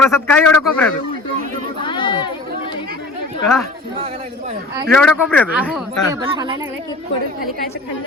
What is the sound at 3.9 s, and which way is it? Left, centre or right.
Speech, centre.